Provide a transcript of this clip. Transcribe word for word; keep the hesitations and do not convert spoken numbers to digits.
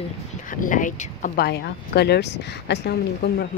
Light abaya colors. Assalamu alaikum.